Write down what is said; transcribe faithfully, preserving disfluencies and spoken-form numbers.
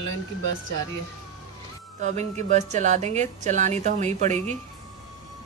चलो इनकी बस जा रही है, तो अब इनकी बस चला देंगे, चलानी तो हमें ही पड़ेगी।